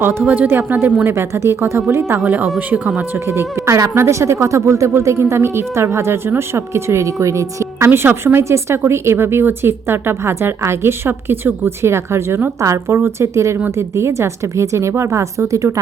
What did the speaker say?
অথবা যদি আপনাদের মনে ব্যথা দিয়ে কথা বলি তাহলে অবশ্যই ক্ষমার চোখে দেখবে। আর আপনাদের সাথে কথা বলতে বলতে কিন্তু আমি ইফতার ভাজার জন্য সবকিছু রেডি করে নিচ্ছি। আমি সবসময় চেষ্টা করি এভাবেই হচ্ছে ইফতারটা ভাজার আগে সবকিছু গুছিয়ে রাখার জন্য, তারপর হচ্ছে তেলের মধ্যে দিয়ে জাস্ট ভেজে নেব। আর ভাজতেও একটু